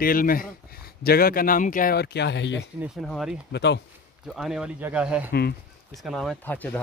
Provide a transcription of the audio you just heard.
Detail में जगह का नाम क्या है और क्या है ये डेस्टिनेशन हमारी बताओ। जो आने वाली जगह है इसका नाम है थाचेधार।